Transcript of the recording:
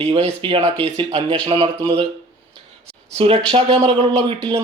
ഡിവൈഎസ്പിയാണ് കേസിൽ അന്വേഷണം നടത്തുന്നത്. സുരക്ഷാ ക്യാമറകളുള്ള വീട്ടിൽ.